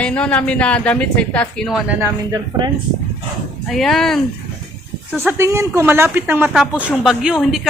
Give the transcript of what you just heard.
Ayun namin na damit sa itaas, kinuha na namin, dear friends. Ayan. So sa tingin ko, malapit nang matapos yung bagyo. Hindi.